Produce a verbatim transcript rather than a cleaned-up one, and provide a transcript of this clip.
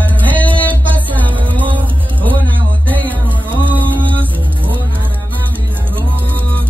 Del pasado, una botella o dos, una dama me largó.